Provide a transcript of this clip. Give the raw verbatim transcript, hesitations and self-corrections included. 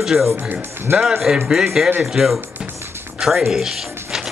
Joke. Not a big-headed joke. Trash.